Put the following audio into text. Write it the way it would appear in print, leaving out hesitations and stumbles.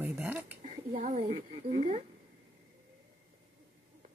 Way back. Yalig. Unga?